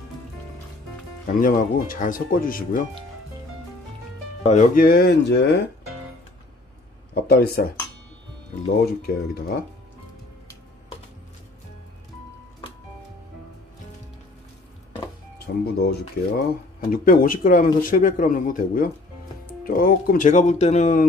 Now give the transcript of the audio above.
양념하고 잘 섞어 주시고요. 자, 여기에 이제 앞다리살 넣어 줄게요. 여기다가 전부 넣어 줄게요. 한 650g에서 700g 정도 되고요. 조금 제가 볼 때는